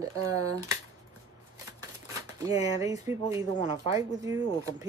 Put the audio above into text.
Yeah, these people either want to fight with you or compete.